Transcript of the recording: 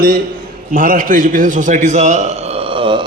Maharashtra education सोसायटीचा.